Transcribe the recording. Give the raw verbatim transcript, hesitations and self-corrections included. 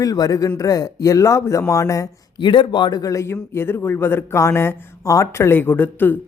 வருகின்ற எல்லா விதமான இடர்பாடுகளையும் எதிர்கொள்வதற்கான ஆற்றலை கொடுத்து.